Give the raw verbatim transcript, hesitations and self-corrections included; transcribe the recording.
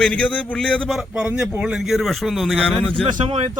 എനിക്കത് പുള്ളി അത് പറ- പറഞ്ഞപ്പോൾ എനിക്കൊരു വിഷമം തോന്നി. കാരണം എന്ന് വെച്ചാൽ വിഷമമായി.